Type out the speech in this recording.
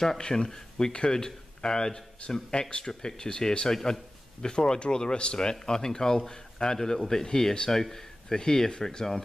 Construction, we could add some extra pictures here. So before I draw the rest of it, I think I'll add a little bit here. So for here, for example,